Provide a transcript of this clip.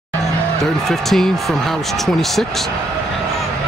3rd and 15 from Howard's 26.